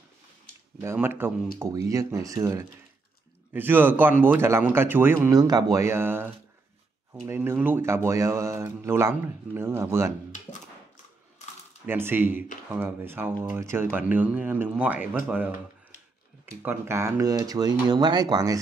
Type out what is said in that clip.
Đỡ mất công củi trước ngày xưa. Ngày xưa con bố chả làm con cá chuối không nướng cả buổi, hôm đấy nướng lụi cả buổi, lâu lắm rồi, nướng ở vườn đen xì, hoặc là về sau chơi quả nướng nướng mọi vứt vào cái con cá nưa chuối nhớ mãi quả ngày.